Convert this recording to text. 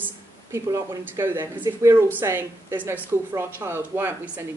People aren't wanting to go there, because if we're all saying there's no school for our child, why aren't we sending